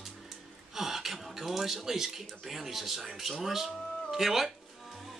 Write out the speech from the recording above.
Oh, come on, guys, at least keep the bounties the same size. Anyway,